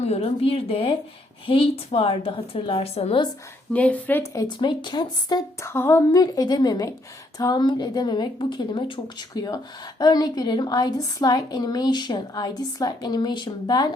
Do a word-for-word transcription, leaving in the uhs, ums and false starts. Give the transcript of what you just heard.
Bir de hate vardı hatırlarsanız. Nefret etmek, can't stand tahammül edememek. Tahammül edememek, bu kelime çok çıkıyor. Örnek verelim. I dislike animation. I dislike animation. Ben